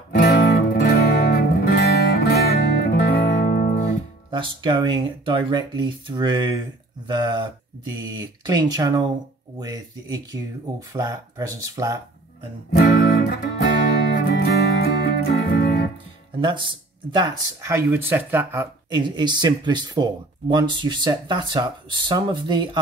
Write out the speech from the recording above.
That's going directly through the clean channel with the EQ all flat, presence flat, and that's how you would set that up in its simplest form. Once you've set that up, some of the